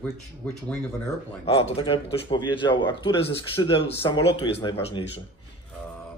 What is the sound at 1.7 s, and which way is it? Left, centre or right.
Speech, centre.